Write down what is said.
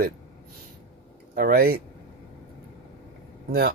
All right. Now,